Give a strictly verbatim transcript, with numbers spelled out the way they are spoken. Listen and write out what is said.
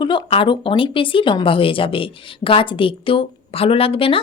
আরও অনেক বেশি লম্বা হয়ে যাবে, গাছ দেখতেও ভালো লাগবে না।